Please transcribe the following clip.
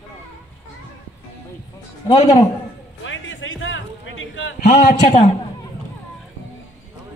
Role करो। हाँ, अच्छा था।